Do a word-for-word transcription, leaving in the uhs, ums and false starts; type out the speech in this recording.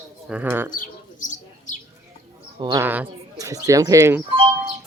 นะฮะ เพราะว่าเสียงเพลง